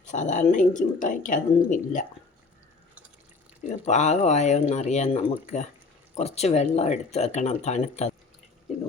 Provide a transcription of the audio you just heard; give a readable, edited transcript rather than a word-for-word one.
സാധാരണ ഇഞ്ചി മുട്ടായിക്ക് അതൊന്നുമില്ല. ഇത് പാകമായോന്നറിയാൻ നമുക്ക് കുറച്ച് വെള്ളം എടുത്ത് വെക്കണം, തണുത്തത്. ഇത്.